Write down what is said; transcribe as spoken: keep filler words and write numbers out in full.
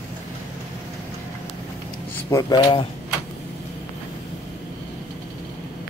Split barrel.